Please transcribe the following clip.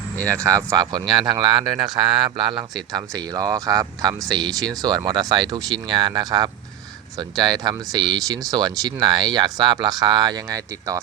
นี่นะครับ ฝากผลงานทางร้านด้วยนะครับ ร้านรังสิตทำสีล้อครับทำสีชิ้นส่วนมอเตอร์ไซค์ทุกชิ้นงานนะครับ สนใจทำสีชิ้นส่วนชิ้นไหนอยากทราบราคายังไงติดต่อ